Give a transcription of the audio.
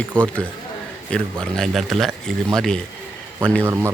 கோர்த்து இருக்கு பாருங்கள் இந்த இடத்துல. இது மாதிரி வன்னி மரம்.